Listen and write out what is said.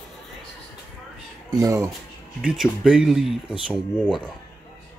Now, you get your bay leaf and some water.